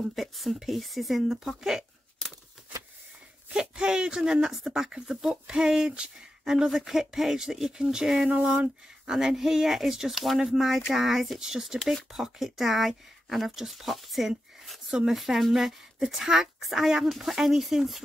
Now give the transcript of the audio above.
Bits and pieces in the pocket. Kit page, and then that's the back of the book page. Another kit page that you can journal on. And then here is just one of my dies. It's just a big pocket die, and I've just popped in some ephemera. The tags, I haven't put anything through.